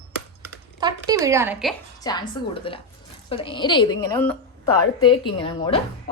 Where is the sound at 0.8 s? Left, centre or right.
Centre.